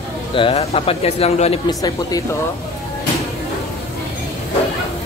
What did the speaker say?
Tapad kay silang duha ni Mr. Potato, oh.